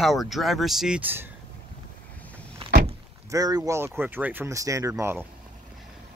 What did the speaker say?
Power driver's seat. Very well equipped right from the standard model.